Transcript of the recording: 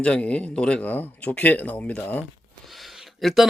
굉장히 노래가 좋게 나옵니다. 일단.